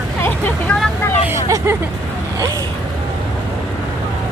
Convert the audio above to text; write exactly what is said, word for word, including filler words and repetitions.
Ikaw lang talaga.